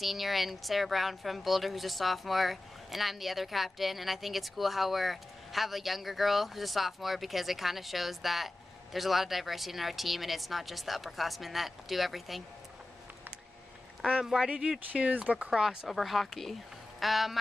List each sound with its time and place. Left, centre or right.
0.0 s a woman's voice: centre
14.0 s speech: centre
15.5 s speech: centre
15.9 s a woman's voice: centre